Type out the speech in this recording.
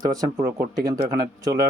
দেখতে পাচ্ছেন পুরো কোডটি কিন্তু এখানে চলে।